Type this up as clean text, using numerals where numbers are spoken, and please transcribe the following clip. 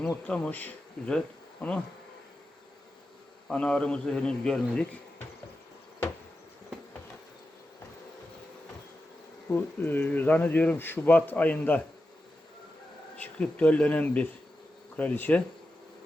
Yumurtlamış güzel ama ana arımızı henüz görmedik. Bu zannediyorum Şubat ayında çıkıp döllenen bir kraliçe.